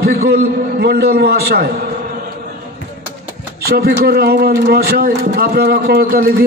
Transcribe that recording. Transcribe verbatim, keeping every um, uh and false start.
শফিকুল মণ্ডল মহাশয়, শফিকুর রহমান মহাশয়, আপনারা করতালি দিয়ে।